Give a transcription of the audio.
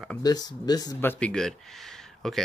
This must be good. Okay.